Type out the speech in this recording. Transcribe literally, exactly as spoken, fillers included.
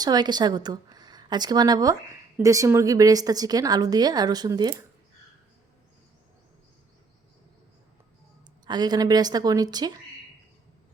সবাইকে স্বাগত। আজকে বানাবো দেশি মুরগি বেরেস্তা চিকেন আলু দিয়ে আর রসুন দিয়ে। আগে এখানে বেরেস্তা করে নিচ্ছি।